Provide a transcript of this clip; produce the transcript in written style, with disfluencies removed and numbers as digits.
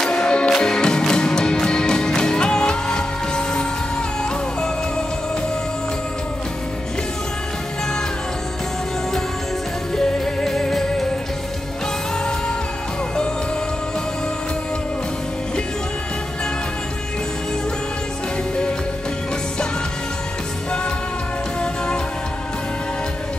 You and I are gonna rise again. Oh, you and I, we're gonna rise again. We were silenced by the night.